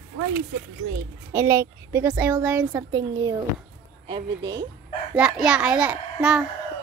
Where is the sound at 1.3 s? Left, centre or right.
Centre.